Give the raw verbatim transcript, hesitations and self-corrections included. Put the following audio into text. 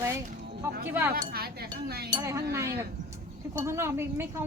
ไว้เขาคิดว่า ขายแต่ข้างใน อะไรข้างในแบบคือคนข้างนอกไม่ไม่เข้า